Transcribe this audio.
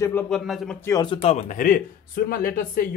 Develop गर्न चाहिँ म के गर्छु त भन्दाखेरि सुरुमा लेटस चाहिँ।